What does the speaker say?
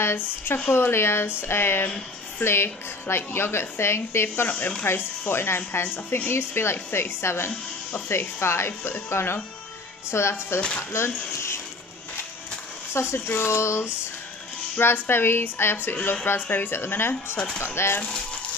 There's Chocolia's flake like yogurt thing. They've gone up in price to 49 pence. I think they used to be like 37 or 35, but they've gone up. So that's for the packed lunch. Sausage rolls, raspberries. I absolutely love raspberries at the minute, so I've got them.